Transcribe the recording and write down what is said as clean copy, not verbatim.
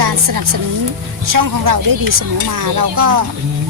การสนับสนุนช่องของเราด้วยดีเสมอมา เราก็